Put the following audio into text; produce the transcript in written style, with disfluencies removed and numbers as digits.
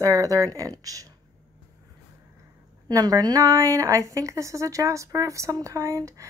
They're an inch. Number 9, I think this is a jasper of some kind.